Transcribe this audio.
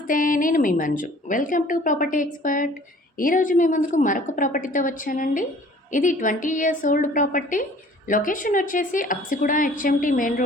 నమస్తే, నేను మీ Manju. Welcome to property expert. ఈరోజు మీ ముందుకు మరొక ప్రాపర్టీతో వచ్చానండి. ఇది 20 years old property. Location వచ్చేసి హబ్సిగూడ HMT main.